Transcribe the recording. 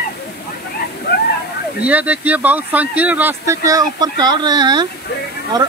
ये देखिए बहुत संकीर्ण रास्ते के ऊपर चढ़ रहे हैं और।